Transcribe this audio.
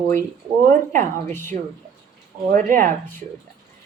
പോയി. ഒരാവശ്യവുമില്ല, ഒരാവശ്യവുമില്ല.